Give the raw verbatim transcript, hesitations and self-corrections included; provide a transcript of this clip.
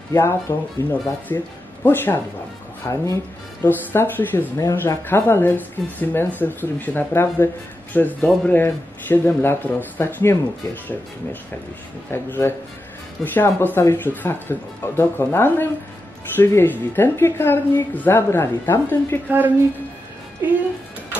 Ja tą innowację posiadłam, kochani, rozstawszy się z męża kawalerskim Siemensem, z którym się naprawdę przez dobre siedem lat rozstać nie mógł jeszcze, jak tu mieszkaliśmy. Także musiałam postawić przed faktem dokonanym. Przywieźli ten piekarnik, zabrali tamten piekarnik i